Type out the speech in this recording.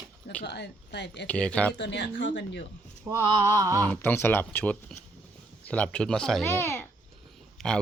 แล้วก็ใส่ โอเคครับ ตัวเนี้ยเข้ากันอยู่ ว้า ต้องสลับชุด สลับชุดมาใส่ แม่ อ่า